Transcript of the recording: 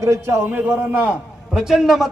काँग्रेसच्या उमेदवारांना प्रचंड.